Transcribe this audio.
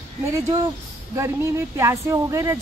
मेरे जो गर्मी में प्यासे हो गए ना।